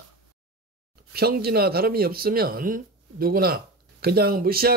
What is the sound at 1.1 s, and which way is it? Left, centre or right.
Speech, right.